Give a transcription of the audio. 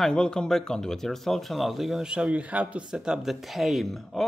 Hi, welcome back on Do It Yourself channel. We're going to show you how to set up the theme.